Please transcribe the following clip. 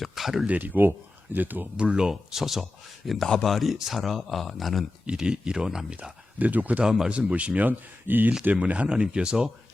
칼을 내리고 이제 또 물러서서 나발이 살아나는 일이 일어납니다. 근데 그 다음 말씀 보시면 이 일 때문에 하나님께서